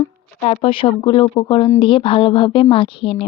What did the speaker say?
তারপর সবগুলো উপকরণ দিয়ে ভালোভাবে মাখিয়ে নেব।